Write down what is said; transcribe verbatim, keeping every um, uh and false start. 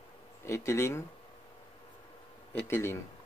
Ethylene, ethylene.